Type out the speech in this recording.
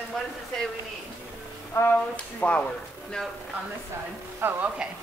And what does it say we need? Let's see. Flour. Nope, on this side. Oh, okay.